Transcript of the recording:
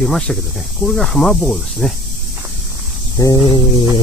出ましたけどね、これが浜坊ですね。